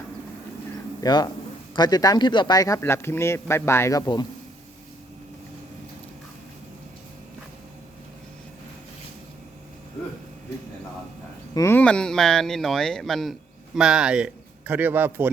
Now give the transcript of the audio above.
เดี๋ยวคอยติดตามคลิปต่อไปครับ หลับคลิปนี้ bye bye ครับผม มันมานิดหน่อย มันมาไอ้เขาเรียกว่าฝน